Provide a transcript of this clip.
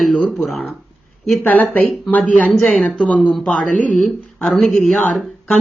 நல்லூர் புராணம். இத்தலத்தை மதி அஞ்ச என துவங்கும் பாடலில் அருணகிரியார்.